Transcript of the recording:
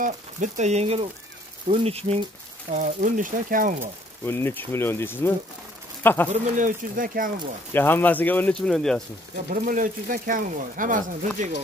Bitta yengil 13 ming, 13dan kami bor. 13 million deysizmi? 1 million 300dan kami bor. Ya hammasiga 13 million deyapsizmi? Yo, 1 million 300dan kami bor. Hammasini bir joyga.